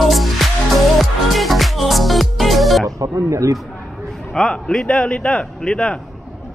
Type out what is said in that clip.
ថតអ្នកលី អ leader leader leader.